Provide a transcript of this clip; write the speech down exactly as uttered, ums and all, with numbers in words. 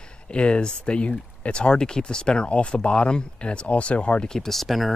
is that you it's hard to keep the spinner off the bottom, and it's also hard to keep the spinner